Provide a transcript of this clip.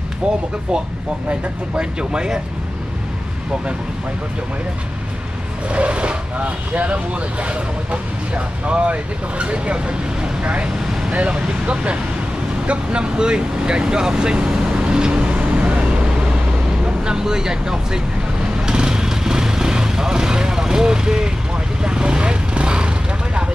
Vô một cái phuộc, phuộc này chắc không phải triệu mấy ấy. Phuộc này cũng phải có triệu mấy đấy. Xe nó mua là chạy nó không phải tốn gì cả. Rồi tiếp tục mình giới thiệu cho chị một cái. Đây là một chiếc cấp này, cấp 50 dành cho học sinh. Cấp 50 dành cho học sinh. Đó, xe là ok, mọi chức năng ok. Xe mới đạp.